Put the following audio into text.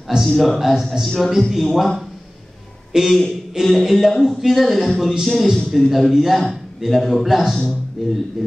Así lo atestigua, en la búsqueda de las condiciones de sustentabilidad de largo plazo del